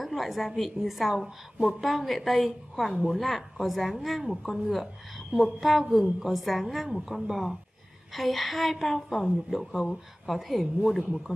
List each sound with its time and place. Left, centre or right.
0.0 s a woman's voice: centre